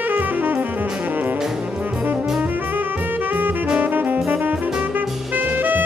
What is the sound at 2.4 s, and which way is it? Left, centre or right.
Music, right.